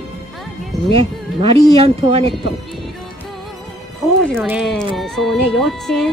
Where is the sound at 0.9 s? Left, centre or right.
Centre.